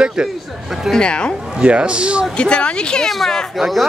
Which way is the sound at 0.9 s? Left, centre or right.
Centre.